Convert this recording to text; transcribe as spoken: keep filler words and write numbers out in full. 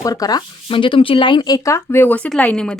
करा, म्हणजे तुमची लाईन एका व्यवस्थित लाईनीमध्ये.